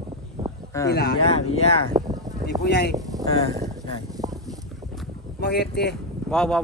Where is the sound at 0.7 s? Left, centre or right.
Centre.